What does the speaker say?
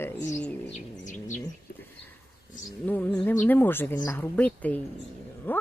І ну, не може він нагрубити. Ну,